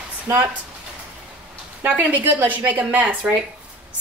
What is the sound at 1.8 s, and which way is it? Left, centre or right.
A woman's voice, right.